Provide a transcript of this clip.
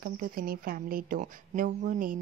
Welcome to cine family 2. నువ్వు నేను.